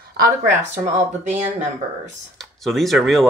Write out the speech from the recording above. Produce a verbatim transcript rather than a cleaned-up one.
Autographs from all the band members. So these are real.